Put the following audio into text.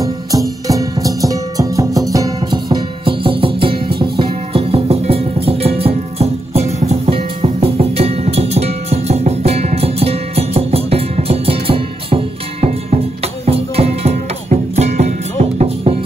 (no speech)